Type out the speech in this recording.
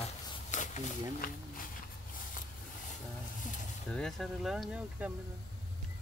Estoy viendo ya. ¿Todavía se arreglaron ya o qué, amigo?